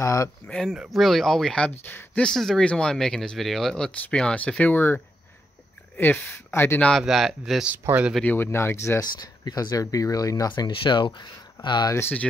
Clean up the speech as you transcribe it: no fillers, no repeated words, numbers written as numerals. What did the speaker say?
And really all we have, this is the reason why I'm making this video. Let's be honest. If I did not have that, this part of the video would not exist because there'd be really nothing to show. This is